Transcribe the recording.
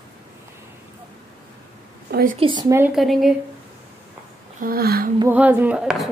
और इसकी स्मेल करेंगे, बहुत।